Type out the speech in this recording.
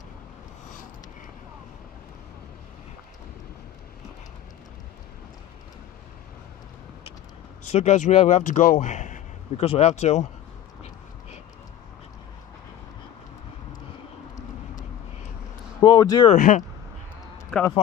So guys, we have to go because we have to. Whoa, dear. Kind of fun.